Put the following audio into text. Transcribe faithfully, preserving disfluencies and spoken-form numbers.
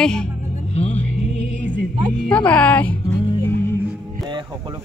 Bye bye. সকলো।